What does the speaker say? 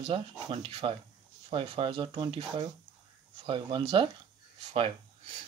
Are 25, 5 5 are 25, 5 1 are 5.